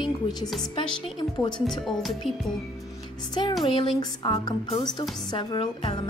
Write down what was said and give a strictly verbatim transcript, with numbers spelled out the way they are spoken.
Which is especially important to older people. Stair railings are composed of several elements.